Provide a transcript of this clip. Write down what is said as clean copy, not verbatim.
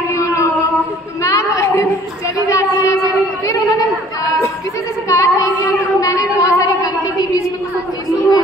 तो मैम चली जाती है। फिर उन्होंने किसी से शिकायत नहीं की। मैंने बहुत सारी गलती की, बीच में कुछ इशू हुए।